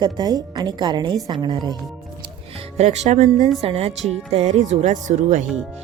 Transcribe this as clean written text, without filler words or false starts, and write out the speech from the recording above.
कथाही आणि कारणही सांगणार आहे. रक्षाबंधन सणाची तयारी जोरात सुरू आहे.